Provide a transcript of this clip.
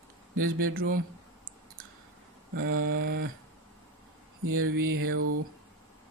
This bedroom, here we have.